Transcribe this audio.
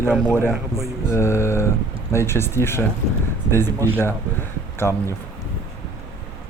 Моря, найчастіше десь біля камнів.